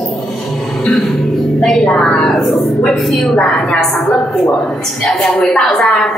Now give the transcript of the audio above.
Đây là Wakefield, là nhà sáng lập của nhà người tạo ra.